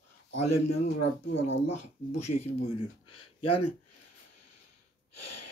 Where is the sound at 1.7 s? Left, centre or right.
Left.